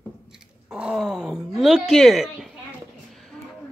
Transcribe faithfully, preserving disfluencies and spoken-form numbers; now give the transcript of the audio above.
Oh, look it.